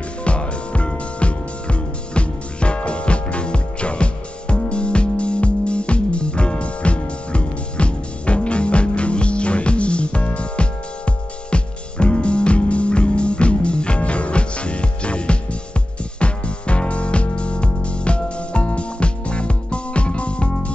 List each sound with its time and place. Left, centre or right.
0.2 s music: left